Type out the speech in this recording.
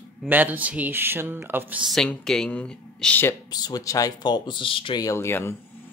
Meditation of Sinking Ships, which I thought was Australian.